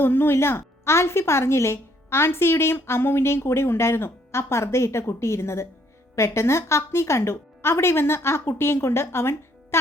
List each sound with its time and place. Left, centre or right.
0.0 s a woman's voice: left